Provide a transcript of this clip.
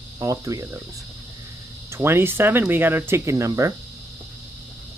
All three of those. 27, we got our ticket number.